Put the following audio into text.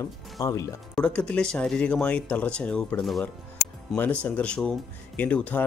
ആവില്ല. തുടക്കത്തിലെ ശാരീരികമായി തളർച്ച അനുഭവപ്പെടുന്നവർ മനസ്സംഘർഷവും എൻ്റെ.